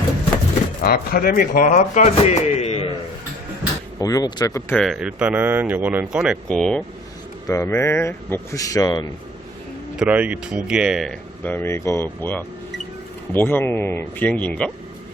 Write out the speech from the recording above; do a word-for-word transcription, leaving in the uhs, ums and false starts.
아카데미 과학까지. 우여곡절 끝에 일단은 요거는 꺼냈고, 그 다음에 목 쿠션, 드라이기 두 개, 그 다음에 이거 뭐야, 모형 비행기인가?